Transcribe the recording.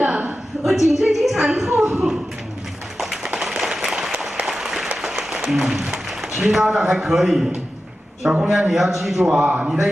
我颈椎经常痛。其他的还可以，小姑娘你要记住啊，你的。